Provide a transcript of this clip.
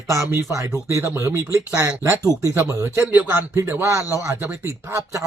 ตามมีฝ่ายถูกตีเสมอมีพลิกแซงและถูกตีเสมอเช่นเดียวกันเพียงแต่ว่าเราอาจจะไปติดภาพจำ